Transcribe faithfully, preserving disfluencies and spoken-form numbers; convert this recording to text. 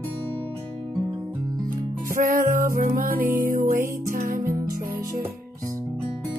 We fret over money, wait time, and treasures.